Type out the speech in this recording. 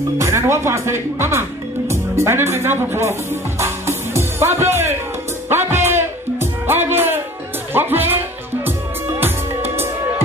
Ɛnɛ no wɔfa ase mama ɛne ne nan fofoɔ. Babe, babe, babe, babe.